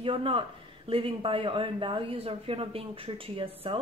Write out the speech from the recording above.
You're not living by your own values, or if you're not being true to yourself.